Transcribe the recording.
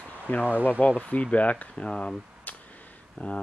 You know, I love all the feedback.